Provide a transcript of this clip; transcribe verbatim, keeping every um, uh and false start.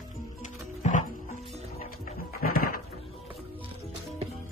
(no speech)